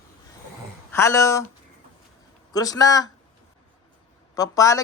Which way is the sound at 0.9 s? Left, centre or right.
Centre.